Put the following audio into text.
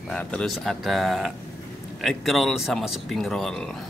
Nah, terus ada egg roll sama spring roll.